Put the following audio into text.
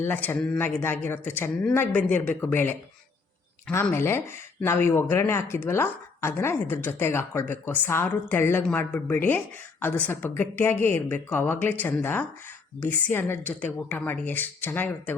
ಚೆನ್ನಾಗಿ ಇದಾಗಿರುತ್ತೆ, ಚೆನ್ನಾಗಿ ಬೆಂದಿರಬೇಕು ಬೇಳೆ. ಆಮೇಲೆ ನಾವು ಈ ಒಗ್ಗರಣೆ ಹಾಕಿದ್ವಲ್ಲ, ಅದನ್ನು ಇದ್ರ ಜೊತೆಗೆ ಹಾಕ್ಕೊಳ್ಬೇಕು. ಸಾರು ತೆಳ್ಳಗೆ ಮಾಡಿಬಿಡ್ಬೇಡಿ, ಅದು ಸ್ವಲ್ಪ ಗಟ್ಟಿಯಾಗೇ ಇರಬೇಕು, ಆವಾಗಲೇ ಚೆಂದ. ಬಿಸಿ ಅನ್ನದ ಜೊತೆಗೆ ಊಟ ಮಾಡಿ ಎಷ್ಟು ಚೆನ್ನಾಗಿರುತ್ತೆ.